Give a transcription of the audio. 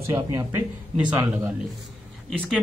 से आप यहाँ पे निशान लगा लें। इसके।